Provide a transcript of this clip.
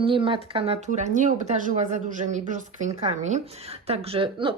Mnie matka natura nie obdarzyła za dużymi brzoskwinkami, także no.